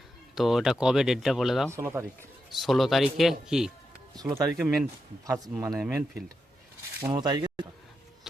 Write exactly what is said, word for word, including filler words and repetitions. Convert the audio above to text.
তো ওটা কবে ডেটটা বলে দাও। ষোলো তারিখ। ষোলো তারিখে কি? ষোলো তারিখে মেন ফার্স্ট, মানে মেন ফিল্ড, পনেরো তারিখে।